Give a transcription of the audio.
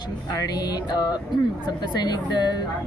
आणि समता सैनिक दल.